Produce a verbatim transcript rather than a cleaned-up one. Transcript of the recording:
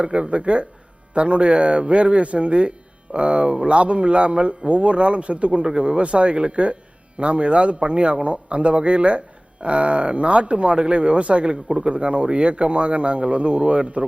இருக்கிறதுக்கு தன்னுடைய வேர்வையை சிந்தி ஆஹ், லாபம் இல்லாமல் ஒவ்வொரு நாளும் செத்து கொண்டிருக்க விவசாயிகளுக்கு நாம் ஏதாவது பண்ணி ஆகணும். அந்த வகையில் நாட்டு மாடுகளை விவசாயிகளுக்கு கொடுக்கறதுக்கான ஒரு இயக்கமாக நாங்கள் வந்து உருவெடுத்திருக்கோம்.